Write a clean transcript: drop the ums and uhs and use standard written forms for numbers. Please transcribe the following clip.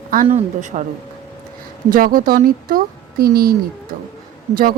আনন্দস্বরূপ। জগৎ অনিত্য, তিনিই নিত্য। জগৎ।